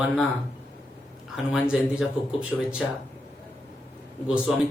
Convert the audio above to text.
सर्वांना हनुमान जयंतीच्या खूप खूप शुभेच्छा. गोस्वामी.